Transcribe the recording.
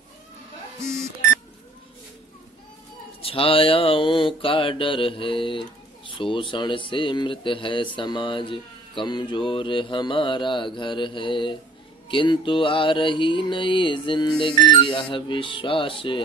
छायाओं का डर है, शोषण से मृत है समाज, कमजोर हमारा घर है। किंतु आ रही नई जिंदगी, यह विश्वास।